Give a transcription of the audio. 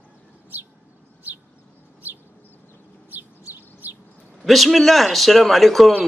بسم الله. السلام عليكم.